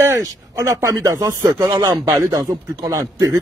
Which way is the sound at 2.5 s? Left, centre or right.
Right.